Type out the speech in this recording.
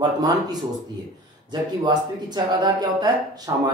वर्तमान की सोचती है, जबकि वास्तविक इच्छा का आधार क्या होता है? सामान्य।